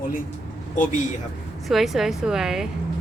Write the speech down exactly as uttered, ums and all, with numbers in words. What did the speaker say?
Only O B ครับ สวยสวยสวย。